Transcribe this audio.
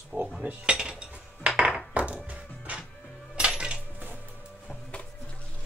Braucht man nicht.